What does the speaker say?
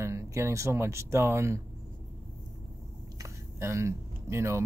And getting so much done, and, you know,